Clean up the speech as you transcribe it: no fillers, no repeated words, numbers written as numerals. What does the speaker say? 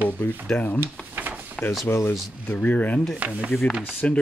Boot down, as well as the rear end, and they give you these cinder